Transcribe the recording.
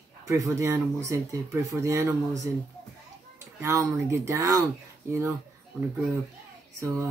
Pray for the animals, ain't they? Pray for the animals, and now I'm gonna get down, you know, I'm gonna grub. So.